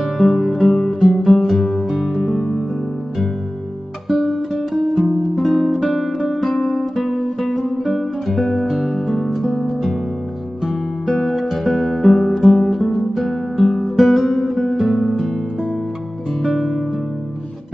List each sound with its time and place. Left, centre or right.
0.0 s music: centre
4.1 s music: centre
5.9 s guitar: centre
6.4 s music: centre
7.6 s music: centre
7.9 s music: centre
11.1 s music: centre
16.4 s music: centre